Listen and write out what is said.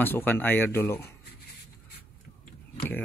Masukkan air dulu. Okey.